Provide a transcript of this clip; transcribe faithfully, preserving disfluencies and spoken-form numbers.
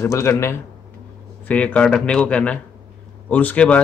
Dribble करने हैं, फिर ये कार्ड रखने को कहना है और उसके बाद।